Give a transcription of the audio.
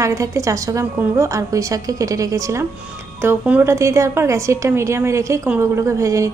আগে থাকতে 400 গ্রাম কুমড়ো আর পুঁই শাককে কেটে রেখেছিলাম। তো কুমড়োটা দিয়ে দেওয়ার পর গ্যাসেরটা মিডিয়ামে রেখেই কুমড়োগুলোকে ভেজে নিতে।